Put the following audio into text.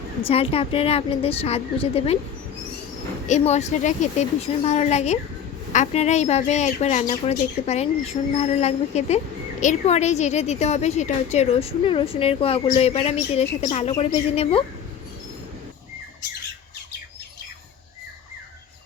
ঝালটা আপনারা আপনাদের স্বাদ বুঝে দেবেন। এই মশলাটা খেতে ভীষণ ভালো লাগে। আপনারা এইভাবে একবার রান্না করে দেখতে পারেন, ভীষণ ভালো লাগবে খেতে। এরপরে যেটা দিতে হবে সেটা হচ্ছে রসুন। রসুনের কোয়াগুলো এবার আমি তেলের সাথে ভালো করে ভেজে নেব।